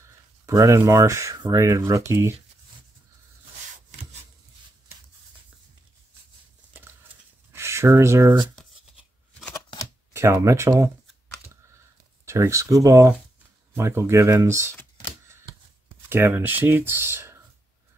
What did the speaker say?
Brennan Marsh, rated rookie. Scherzer, Cal Mitchell, Tarik Skubal, Michael Givens, Gavin Sheets,